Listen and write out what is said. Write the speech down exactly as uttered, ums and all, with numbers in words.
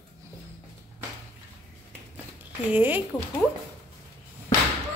Hey, coucou.